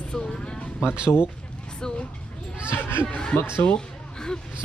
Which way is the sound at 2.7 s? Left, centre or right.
Left.